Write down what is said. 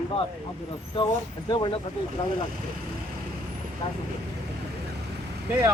आज रस्त्यावर खड्डे भरण्यासाठी उतरावे लागते, काय सांगाल? ते.